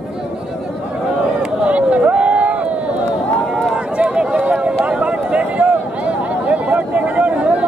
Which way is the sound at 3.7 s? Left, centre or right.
Right.